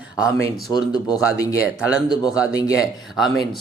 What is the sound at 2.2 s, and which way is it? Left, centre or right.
Speech, centre.